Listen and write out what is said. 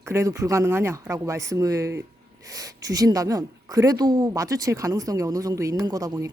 그래도 불가능하냐라고 말씀을 주신다면 그래도 마주칠 가능성이 어느 정도 있는 거다 보니까.